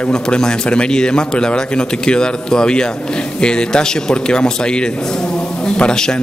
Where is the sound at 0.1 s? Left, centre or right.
Centre.